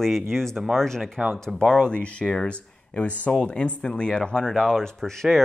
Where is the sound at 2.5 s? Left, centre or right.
Left.